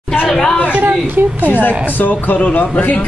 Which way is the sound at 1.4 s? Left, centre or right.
Left.